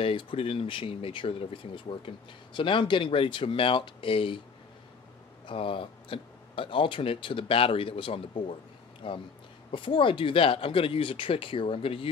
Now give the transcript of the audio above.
Days, put it in the machine, made sure that everything was working. So now I'm getting ready to mount an alternate to the battery that was on the board. Before I do that, I'm going to use a trick here where I'm going to